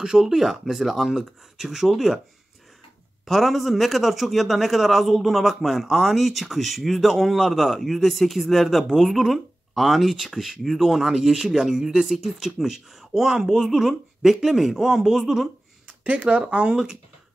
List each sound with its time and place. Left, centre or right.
0.0 s a man's voice: centre
3.3 s a man's voice: centre
16.0 s speech: right